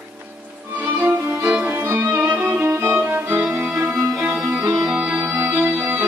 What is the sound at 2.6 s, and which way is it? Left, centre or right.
Violin, right.